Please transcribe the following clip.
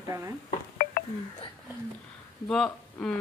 അപ്പോൾ.